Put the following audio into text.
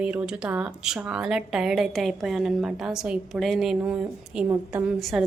ఈరోజు చాలా టైర్డ్ అయితే అయిపోయాను అనమాట. సో ఇప్పుడే నేను ఈ మొత్తం.